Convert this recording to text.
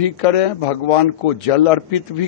भी करें, भगवान को जल अर्पित भी।